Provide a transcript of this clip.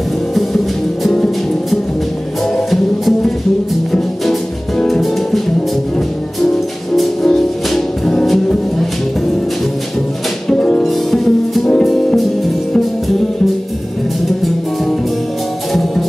(no speech)